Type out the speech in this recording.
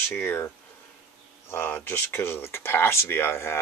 Here, just because of the capacity I have.